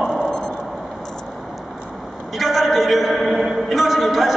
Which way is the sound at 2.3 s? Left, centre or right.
Centre.